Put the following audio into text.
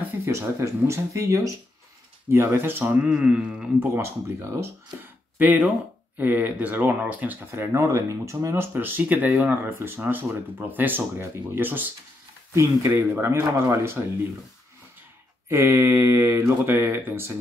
Ejercicios a veces muy sencillos y a veces son un poco más complicados, pero desde luego no los tienes que hacer en orden ni mucho menos, pero sí que te ayudan a reflexionar sobre tu proceso creativo y eso es increíble, para mí es lo más valioso del libro. Luego te enseño.